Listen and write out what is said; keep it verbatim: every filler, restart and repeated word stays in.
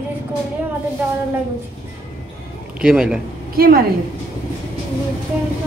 ସ୍କୁଲରେ ମୋତେ ଡର ଲାଗୁଛି। କିଏ ମାରିଲା? କିଏ ମାରିଲେ? ବିପିନ।